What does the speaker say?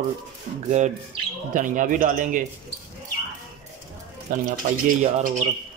धनिया भी डालेंगे, धनिया पाइए यार। और।